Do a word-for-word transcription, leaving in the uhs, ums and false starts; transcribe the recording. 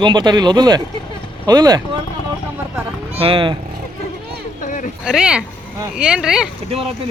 ತೊಗೊಂಬರ್ತಾರ ಇಲ್ಲ, ಹೌದಿಲ್ಲ? ಹೌದಿಲ್ಲ? ಓಡ್ಕೊಂಡ್ ಓಡ್ಕೊಂಡ್ ಬರ್ತಾರ. ಹಾಂ. ರೀ, ಏನ್ರಿ? ಚಟ್ನಿ ಮಾಡತ್ತೀನಿ.